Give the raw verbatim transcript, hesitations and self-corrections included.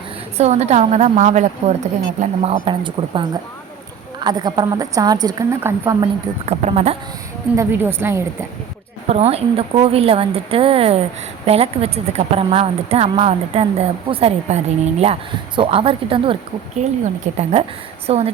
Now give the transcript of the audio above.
So வந்துட்டு அவங்க தான் மாவிளக்கு போடுறதுக்கு எங்களுக்குலாம் இந்த மாவை பிணைஞ்சு கொடுப்பாங்க. அதுக்கப்புறமா தான் சார்ஜ் இருக்குன்னு கன்ஃபார்ம் பண்ணிட்டதுக்கப்புறமா தான் இந்த வீடியோஸ்லாம் எடுத்தேன். அப்புறம் இந்த கோவிலில் வந்துட்டு விளக்கு வச்சதுக்கப்புறமா வந்துட்டு அம்மா வந்துட்டு அந்த பூசாரி இருப்பார் இல்லைங்களா, ஸோ அவர்கிட்ட வந்து ஒரு கேள்வி ஒன்று கேட்டாங்க. ஸோ வந்துட்டு.